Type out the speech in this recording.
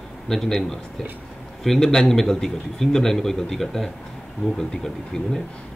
99 marks थे। Fill in the blank में गलती कर दी, fill in the blank में कोई गलती करता है, वो गलती कर दी थी उन्होंने।